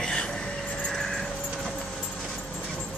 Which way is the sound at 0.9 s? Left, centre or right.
Centre.